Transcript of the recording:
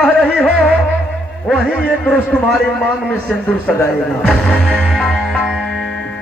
रही हो वही एक रोज तुम्हारे मांग में सिंदूर सजाएगा।